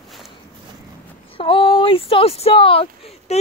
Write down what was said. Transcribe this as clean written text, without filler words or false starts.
Oh, he's so soft.